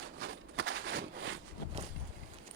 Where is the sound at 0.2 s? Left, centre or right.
Right.